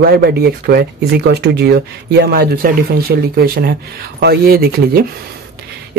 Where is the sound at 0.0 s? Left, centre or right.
Right.